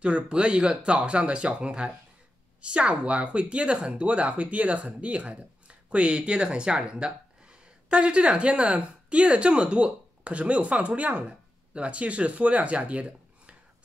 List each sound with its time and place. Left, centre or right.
0.0 s speech: right